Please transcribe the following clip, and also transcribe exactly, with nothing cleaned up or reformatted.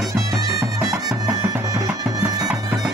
(no speech)